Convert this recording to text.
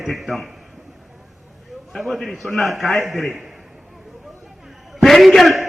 திட்டம். சகோதரி சொன்னார் காயத்ரி, பெண்கள்.